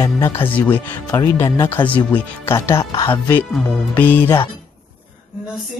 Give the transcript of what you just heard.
Nakazibwe, Farida Nakazibwe kata ave mu mbeera.